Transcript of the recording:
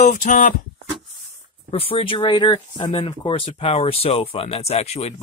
Stovetop, refrigerator, and then of course a power sofa, and that's actuated